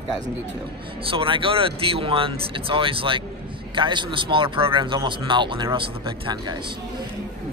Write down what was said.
Guys in D2. So when I go to D1s, it's always like guys from the smaller programs almost melt when they wrestle the Big Ten guys.